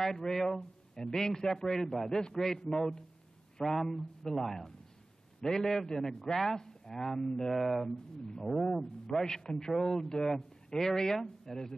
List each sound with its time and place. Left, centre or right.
0.0 s a man's voice: centre
7.5 s speech: centre
7.8 s a man's voice: centre